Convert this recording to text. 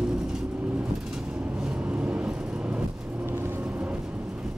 (no speech)